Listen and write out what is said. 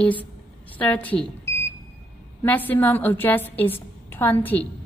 Is 30. Maximum address is 20.